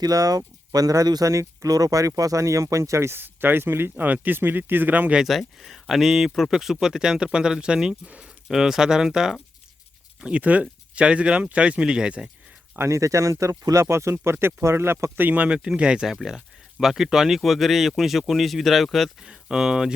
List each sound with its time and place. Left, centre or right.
0.0 s speech: right
3.2 s speech: right
5.3 s speech: centre
8.4 s speech: centre
10.2 s speech: right
12.9 s speech: right; by 19.1 s centre
19.2 s speech: centre